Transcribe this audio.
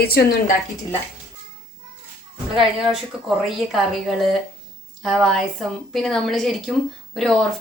ഒന്നും ഉണ്ടാക്കിയിട്ടില്ല. നമ്മൾ കഴിഞ്ഞ പ്രാവശ്യമൊക്കെ കുറേ കറികൾ, പായസം, പിന്നെ നമ്മൾ ശരിക്കും ഒരു.